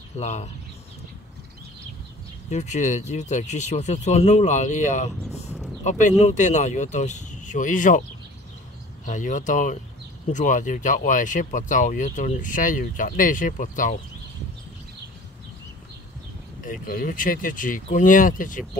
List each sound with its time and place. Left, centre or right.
0.2 s speech: left
2.5 s speech: left
9.0 s speech: left
16.6 s speech: left